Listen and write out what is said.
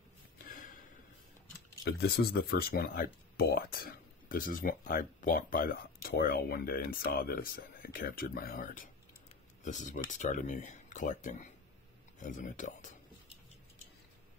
But this was the first one I bought. This is what I walked by the toy aisle one day and saw this, and it captured my heart. This is what started me collecting as an adult.